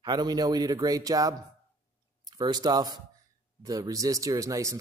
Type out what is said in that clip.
How do we know we did a great job? First off, the resistor is nice and